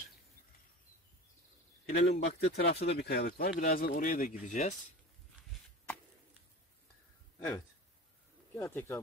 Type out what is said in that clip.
Hilal'in baktığı tarafta da bir kayalık var. Birazdan oraya da gideceğiz. Evet. Gel tekrar.